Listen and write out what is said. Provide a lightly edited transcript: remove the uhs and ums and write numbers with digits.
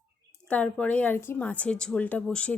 তারপরে আর কি মাছের ঝোলটা বসিয়ে।